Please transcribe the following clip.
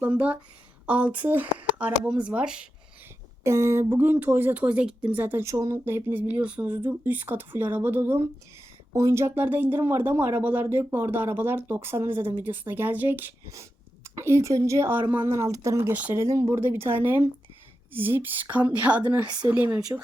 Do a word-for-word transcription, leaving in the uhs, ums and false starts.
Toplamda altı arabamız var. Ee, bugün Toys'a Toys'a gittim. Zaten çoğunlukla hepiniz biliyorsunuzdur. Üst katı full araba dolu. Oyuncaklarda indirim vardı ama arabalarda yok. Bu arada arabalar doksanları zaten videosu da gelecek. İlk önce Armağan'dan aldıklarımı gösterelim. Burada bir tane Zips Kamp adını söyleyemiyorum çok.